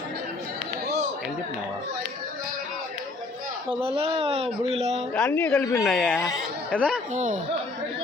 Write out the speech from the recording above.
ఏం చెప్పినావా? పదాల బుడిలా. అన్నీ కలిపి ఉన్నాయా కదా?